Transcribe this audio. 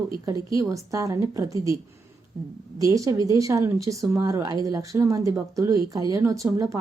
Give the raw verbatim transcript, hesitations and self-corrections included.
ఇక్కడికి వస్తారని ప్రతీతి. దేశ విదేశాల నుంచి సుమారు ఐదు లక్షల మంది భక్తులు ఈ కళ్యాణోత్సవంలో.